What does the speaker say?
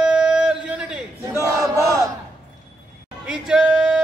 Unity Zindabad. Teacher.